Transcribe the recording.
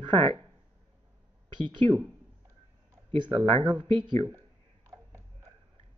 Fact, PQ is the length of PQ.